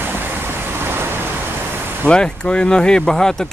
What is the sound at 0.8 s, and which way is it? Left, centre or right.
Vehicle, right.